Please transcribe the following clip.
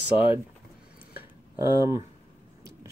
Side.